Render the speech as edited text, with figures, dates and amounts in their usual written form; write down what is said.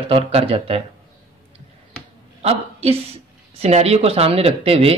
और कर जाता है। अब इस सिनेरियो को सामने रखते हुए।